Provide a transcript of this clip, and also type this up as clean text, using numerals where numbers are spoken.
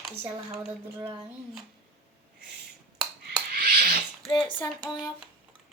İnşallah havada durur, amin. Ve sen onu yap.